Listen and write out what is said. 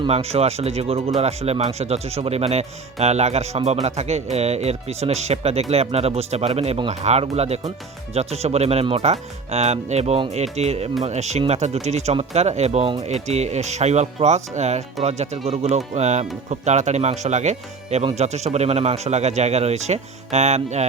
মাংস আসলে যে গরুগুলোর আসলে মাংস যথেষ্ট পরিমাণে লাগার সম্ভাবনা থাকে, এর পিছনের শেপটা দেখলে আপনারা বুঝতে পারবেন। এবং হাড়গুলা দেখুন যথেষ্ট পরিমাণে মোটা এবং এটি শিং মাথা দুটিরই চমৎকার এবং এটি সাইওয়াল ক্রস জাতের গরুগুলো খুব তাড়াতাড়ি মাংস লাগে এবং যথেষ্ট পরিমাণে মাংস লাগার জায়গা রয়েছে।